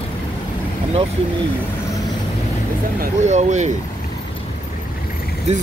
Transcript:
I'm not filming you. Go your way. This.